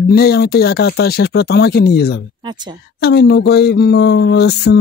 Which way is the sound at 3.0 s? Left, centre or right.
Left.